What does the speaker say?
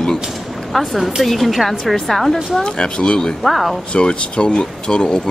Loop. Awesome. So you can transfer sound as well? Absolutely. Wow. So it's total open.